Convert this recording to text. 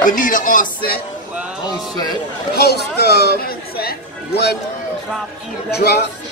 Benita Ausette, host of One Drop.